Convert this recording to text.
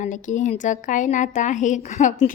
की ह्यांचं काय नातं आहे का?